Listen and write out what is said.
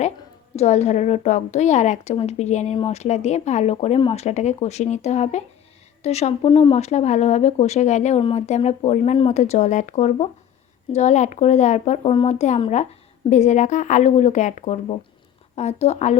জল ঝরানো টক দই আর 1 চামচ বিরিয়ানির মশলা দিয়ে ভালো করে মশলাটাকে কষিয়ে নিতে হবে। তো সম্পূর্ণ মশলা ভালোভাবে কষে গেলে ওর মধ্যে আমরা পরিমাণ মতো জল অ্যাড করব। জল অ্যাড করে দেওয়ার পর ওর মধ্যে আমরা ভেজে রাখা আলুগুলোকে অ্যাড করব। তো আলু।